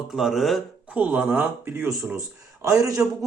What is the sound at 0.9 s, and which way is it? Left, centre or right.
Speech, right.